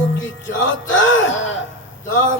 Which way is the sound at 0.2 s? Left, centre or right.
Left.